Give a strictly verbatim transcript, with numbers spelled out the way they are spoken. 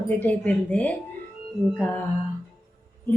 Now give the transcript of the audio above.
Complete అయిపోయింది. ఇంకా.